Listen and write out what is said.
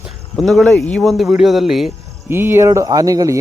ಬಂಧುಗಳೇ, ಈ ಒಂದು ವಿಡಿಯೋದಲ್ಲಿ ಈ ಎರಡು ಆನೆಗಳು.